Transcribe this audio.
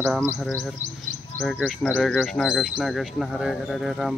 Rama Hare Hare, Hare Krishna Hare Krishna Krishna Krishna Hare Hare, Hare Rama.